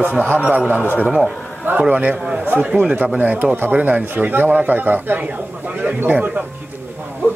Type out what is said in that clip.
のハンバーグなんですけども、これはね、スプーンで食べないと食べれないんですよ。柔らかいから。で。